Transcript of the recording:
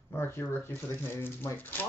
Marquee rookie for the Canadiens, Mike